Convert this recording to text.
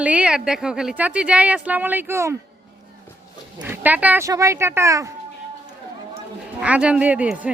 আর দেখো খালি। চাচি যাই, আসসালামু আলাইকুম, টাটা সবাই, টাটা। আজান দিয়ে দিয়েছে।